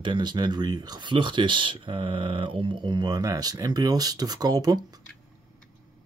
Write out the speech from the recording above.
Dennis Nedry gevlucht is om, nou ja, zijn embryo's te verkopen.